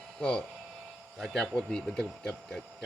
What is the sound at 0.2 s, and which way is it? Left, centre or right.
Speech, centre.